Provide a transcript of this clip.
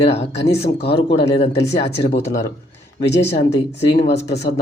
కనీసం కారు కూడా లేదని తెలిసి ఆశ్చర్యపోతున్నారు. విజయశాంతి, శ్రీనివాస్ ప్రసాద్.